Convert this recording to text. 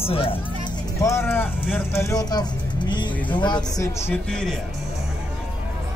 Пара вертолетов Ми-24.